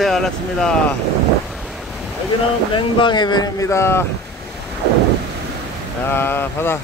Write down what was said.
네, 알았습니다. 여기는 맹방해변입니다. 야, 바다.